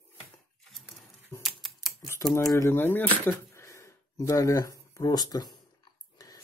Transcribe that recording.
Установили на место. Далее просто.